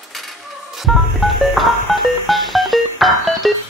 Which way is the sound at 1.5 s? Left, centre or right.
Centre.